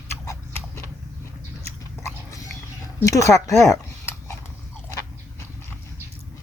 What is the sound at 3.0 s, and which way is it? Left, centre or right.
Speech, left.